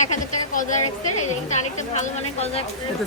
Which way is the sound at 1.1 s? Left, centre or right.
Left.